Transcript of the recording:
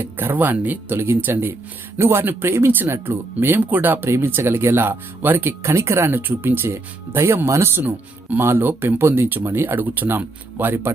గర్వాన్ని తొలగించండి. నువ్వు వారిని ప్రేమించినట్లు మేము కూడా ప్రేమించగలిగేలా వారికి కనికరాన్ని చూపించే దయ మనసును మాలో పెంపొందించమని అడుగుతున్నాం. వారి